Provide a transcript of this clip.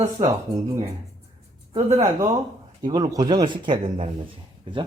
떴어, 공중에. 뜨더라도 이걸로 고정을 시켜야 된다는 거지. 그죠?